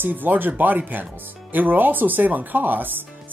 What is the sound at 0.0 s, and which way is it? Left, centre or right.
Speech, right.